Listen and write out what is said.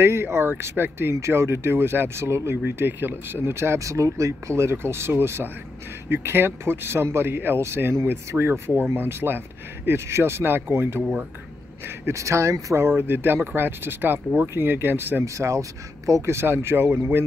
They are expecting Joe to do is absolutely ridiculous, and it's absolutely political suicide. You can't put somebody else in with 3 or 4 months left. It's just not going to work. It's time for the Democrats to stop working against themselves, focus on Joe, and win.